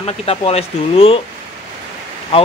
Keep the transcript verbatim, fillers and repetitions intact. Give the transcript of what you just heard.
Kita poles dulu.